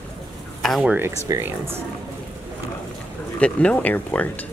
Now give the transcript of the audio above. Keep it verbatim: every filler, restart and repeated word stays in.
Our experience. That no airport.